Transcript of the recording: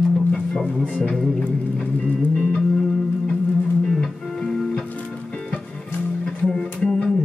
Faut pas.